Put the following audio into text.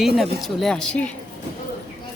আমি চলে আসি।